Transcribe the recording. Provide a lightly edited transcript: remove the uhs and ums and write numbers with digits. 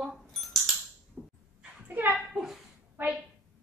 Pick it up. Wait.